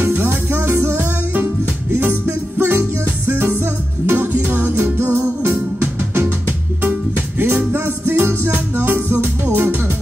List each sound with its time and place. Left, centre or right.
0.0 s music: right
5.4 s music: right